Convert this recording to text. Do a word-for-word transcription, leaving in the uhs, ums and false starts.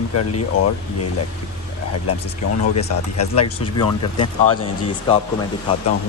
कर ली और ये इलेक्ट्रिक हेडलैम्प्स इसके ऑन हो गए, साथ ही hazard light switch भी ऑन करते हैं। आ जाएँ जी, इसका आपको मैं दिखाता हूँ।